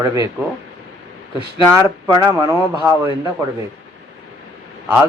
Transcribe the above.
ಕೊಡಬೇಕು, ಕೃಷ್ಣಾರ್ಪಣ ಮನೋಭಾವದಿಂದ ಕೊಡಬೇಕು. ಆಗ.